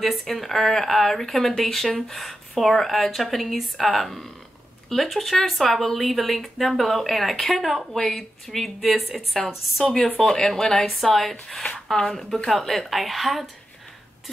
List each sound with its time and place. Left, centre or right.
0.0 s speech: centre